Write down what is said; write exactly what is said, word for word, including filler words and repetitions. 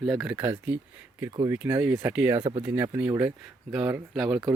आपल्या घर खाजगी किरकोळ विकण्यासाठी अशा पद्धतीने आपण एवढं गवार लागवड करू.